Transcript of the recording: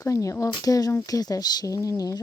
Koj nyiam ua kiag zoo kiag tam sim nws nyiam.